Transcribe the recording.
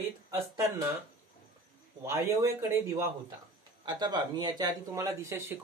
असताना वायव्येकडे दिवा होता. आता पहा, मी याच्या आधी तुम्हाला दिशा शिकवली.